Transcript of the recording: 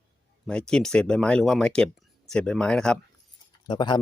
ไม้จิ้มเศษใบไม้หรือว่าไม้เก็บเศษใบไม้นะครับ เราก็ทำ